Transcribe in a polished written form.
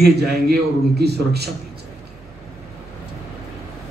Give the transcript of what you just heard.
जाएंगे और उनकी सुरक्षा दी जाएगी।